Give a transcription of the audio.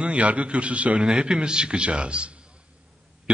Yargı kürsüsü önüne hepimiz çıkacağız.